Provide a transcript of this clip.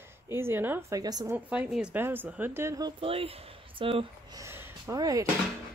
Easy enough. I guess it won't fight me as bad as the hood did, hopefully. So, alright.